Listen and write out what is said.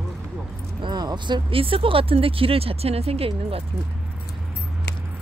있을 것 같은데 길을 자체는 생겨 있는 것 같은데.